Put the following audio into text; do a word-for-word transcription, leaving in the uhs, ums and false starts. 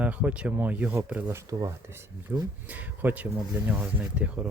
Хочемо його прилаштувати в сім'ю, хочемо для нього знайти хорошу.